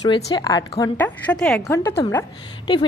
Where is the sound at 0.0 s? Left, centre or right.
Centre.